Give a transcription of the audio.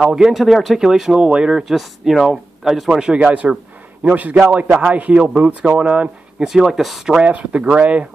I'll get into the articulation a little later. Just, you know, I just want to show you guys her, you know, she's got like the high heel boots going on. You can see like the straps with the gray.